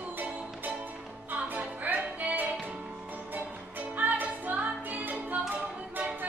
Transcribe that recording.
On my birthday, I was walking home with my